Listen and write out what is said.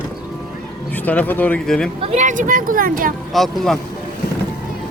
Şu tarafa doğru gidelim. Birazcık ben kullanacağım. Al kullan.